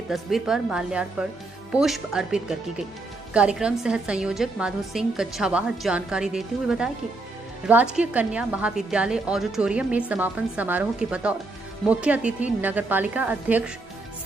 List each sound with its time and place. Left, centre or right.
0.1 s a woman's voice: centre